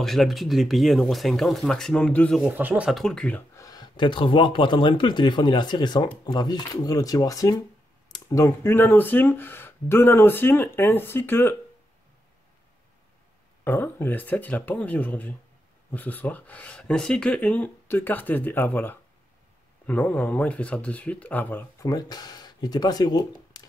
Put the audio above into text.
J'ai l'habitude de les payer 1,50 €, maximum 2 €. Franchement, ça a trop le cul là. Peut-être voir pour attendre un peu, le téléphone il est assez récent. On va vite ouvrir le tiroir SIM. Donc une nano SIM, deux nano SIM, ainsi que... Hein, le S7 il a pas envie aujourd'hui. Ou ce soir. Ainsi que une carte SD. Ah voilà. Non, normalement il fait ça de suite. Ah voilà. Faut mettre... Il était pas assez gros.